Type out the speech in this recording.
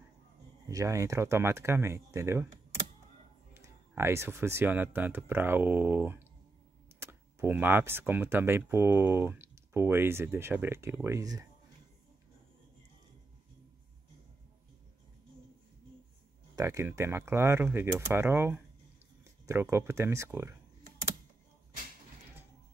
Já entra automaticamente, entendeu? Aí isso funciona tanto para o Maps como também pro Waze. Deixa eu abrir aqui o Waze. Tá aqui no tema claro, liguei o farol, trocou pro tema escuro.